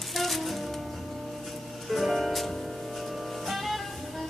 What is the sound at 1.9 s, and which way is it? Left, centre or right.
Music, centre.